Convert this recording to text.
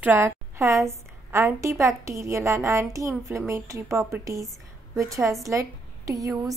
Extract has antibacterial and anti-inflammatory properties, which has led to use.